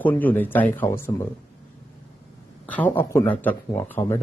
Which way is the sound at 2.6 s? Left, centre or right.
Centre.